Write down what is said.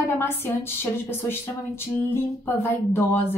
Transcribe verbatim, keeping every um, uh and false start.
Amaciante, cheiro de pessoa extremamente limpa, vaidosa.